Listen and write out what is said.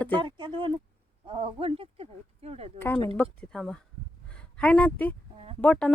बारक्या दोन गोंडीत की बाई, केवढ्या दोन? काय माहित, बघते थांबा. हाय ना ती बोटानं.